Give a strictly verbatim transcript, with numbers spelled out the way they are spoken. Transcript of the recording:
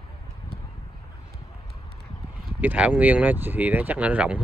Cái thảo nguyên nó thì nó chắc là nó rộng.